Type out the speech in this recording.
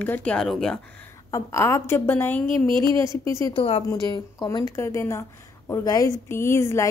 बनकर तैयार हो गया। अब आप जब बनाएंगे मेरी रेसिपी से तो आप मुझे कमेंट कर देना। और guys please like.